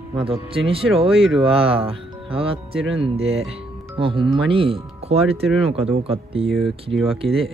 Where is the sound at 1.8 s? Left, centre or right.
Centre.